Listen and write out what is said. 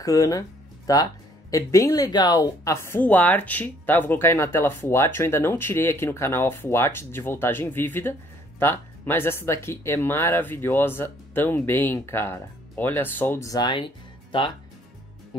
Bacana, tá? É bem legal a full art, tá? Eu vou colocar aí na tela full art, eu ainda não tirei aqui no canal a full art de Voltagem Vívida, tá? Mas essa daqui é maravilhosa também, cara. Olha só o design, tá?